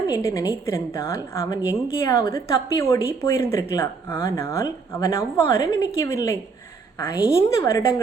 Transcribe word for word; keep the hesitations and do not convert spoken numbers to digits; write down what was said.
என்று நினைத்திருந்தால் அவன் எங்கேயாவது தப்பி ஓடி போயிருந்திருக்கலாம். ஆனால் அவன் அவ்வாறு நினைக்கவில்லை. ஐந்து வருடங்கள்.